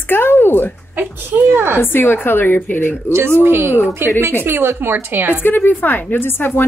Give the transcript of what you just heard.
Go! I can't. Let's see what color you're painting. Just pink. Pink makes me look more tan. It's gonna be fine. You'll just have one.